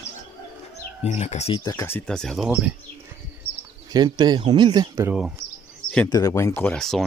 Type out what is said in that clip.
Miren la casita, casitas de adobe. Gente humilde, pero gente de buen corazón.